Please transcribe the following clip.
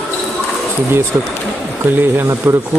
Суддівська колегія на перекур.